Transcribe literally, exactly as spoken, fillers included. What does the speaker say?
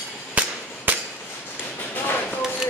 No, it's okay.